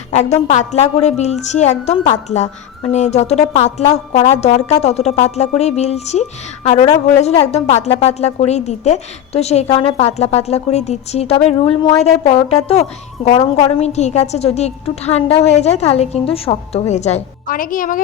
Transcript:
একদম পাতলা করে বিলছি, একদম পাতলা, মানে যতটা পাতলা করা দরকার ততটা পাতলা করেই বিলছি। আর ওরা বলেছিল একদম পাতলা পাতলা করেই দিতে, তো সেই কারণে পাতলা পাতলা করেই দিচ্ছি। তবে রুল ময়দার পরোটা তো গরম গরমই ঠিক আছে, যদি একটু ঠান্ডা হয়ে যায় তাহলে কিন্তু শক্ত হয়ে যায়। অনেকেই আমাকে